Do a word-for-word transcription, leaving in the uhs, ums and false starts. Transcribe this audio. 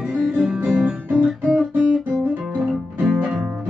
(no speech)